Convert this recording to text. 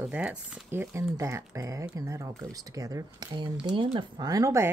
So that's it in that bag, and that all goes together. And then the final bag.